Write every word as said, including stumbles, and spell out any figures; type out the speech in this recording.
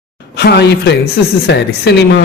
Hi friends, is Sorry Cinema.